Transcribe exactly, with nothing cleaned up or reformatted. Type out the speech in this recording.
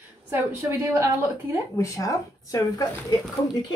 So shall we do our lucky dip? We shall. So we've got it. Come, your kit.